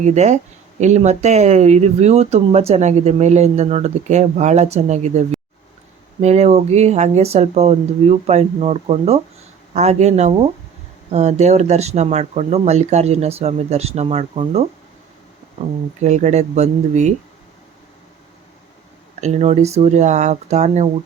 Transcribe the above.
ಇದೆ ಇಲ್ಲಿ. ಮತ್ತೆ ಇದು ವ್ಯೂ ತುಂಬ ಚೆನ್ನಾಗಿದೆ. ಮೇಲೆಯಿಂದ ನೋಡೋದಕ್ಕೆ ಬಹಳ ಚೆನ್ನಾಗಿದೆ. ಮೇಲೆ ಹೋಗಿ ಹಾಗೆ ಸ್ವಲ್ಪ ಒಂದು ವ್ಯೂ ಪಾಯಿಂಟ್ ನೋಡಿಕೊಂಡು, ಹಾಗೆ ನಾವು ದೇವ್ರ ದರ್ಶನ ಮಾಡಿಕೊಂಡು, ಮಲ್ಲಿಕಾರ್ಜುನ ಸ್ವಾಮಿ ದರ್ಶನ ಮಾಡಿಕೊಂಡು ಕೆಳಗಡೆಗೆ ಬಂದ್ವಿ. ಅಲ್ಲಿ ನೋಡಿ, ಸೂರ್ಯ ತಾನೇ.